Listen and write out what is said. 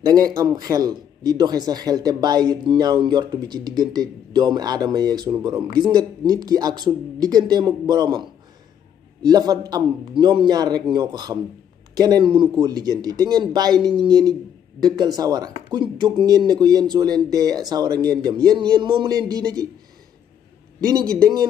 Dangay am xel di doxe sa xel te bàyyi ñaaw njort bi ci diggante doomu aadama yeeg sunu borom. Gis nga nit ki ak su digganteem ak boromam la fa am, ñoom ñaar rek ñoo ko xam, keneen mënu koo lijjanti. Te ngeen bàyyi nit ñi ngeen di dëkkal sawara, kuñ jóg ngeen ne ko yéen soo leen dee sawara ngeen jëm. Yéen moomu leen diine ji, diine ji da ngeen.